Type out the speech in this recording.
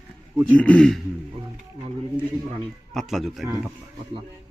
কুচি মালগুলো কিন্তু খুব রানিং। পাতলা জুতা, একদম পাতলা। পাতলা।